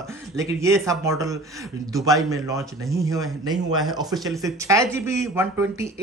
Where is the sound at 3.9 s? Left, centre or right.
Centre.